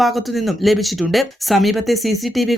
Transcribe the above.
ഭാഗത്തുനിന്നും ലഭിച്ചിട്ടുണ്ട്. സമീപത്തെ CCTV.